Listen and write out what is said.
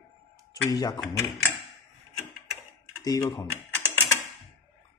注意一下孔位，第一个孔。